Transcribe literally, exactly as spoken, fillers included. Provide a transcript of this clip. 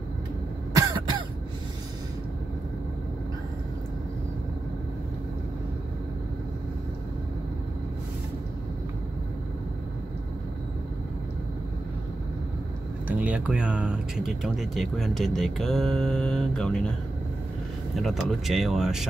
Từng lia của chuyện chơi chống thì chế của anh trên để cứ gầu này nè, nó tao lúc chế và.